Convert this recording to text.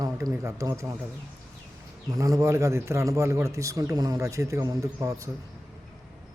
ఉంటే మీకు అర్థమవుతూ ఉంటుంది. మన అనుభవాలు కాదు, ఇతర అనుభవాలు కూడా తీసుకుంటూ మనం రచయితగా ముందుకు పోవచ్చు.